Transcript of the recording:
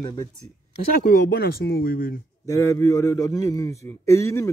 Na bɛti. Ɛsɛ akɔyɛ ɔbɔ na so mu weiwei no. Dɛrɛ bi ɔde ne enu nsuo. Eyi ne me.